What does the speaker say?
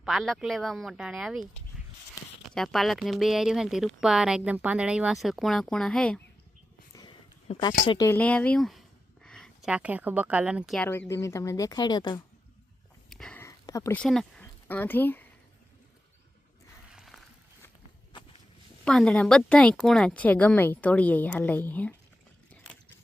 પાલક લેવા મોટાણે આવી. આ પાલકને બે આર્યું હોય ને તે રૂપારા એકદમ પાંદડા એવા અસલ કૂણા કૂણા હે. કાછટે લઈ આવી હું. આખે આખો બકાલાનો ક્યારો એક દી મેં તમને દેખાડ્યો હતો. તો આપણે છે ને આમાંથી પાંદડા બધા કૂણા જ છે, ગમે ઈ તોડીએ હાલે હે.